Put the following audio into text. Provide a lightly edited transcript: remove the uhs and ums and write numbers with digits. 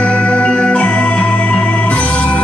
(no speech)